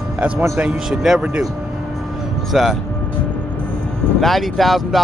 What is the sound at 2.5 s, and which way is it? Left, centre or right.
Speech, centre.